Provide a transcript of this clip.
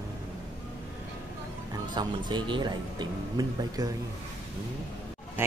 Ăn xong mình sẽ ghé lại tiệm Minh Biker nha.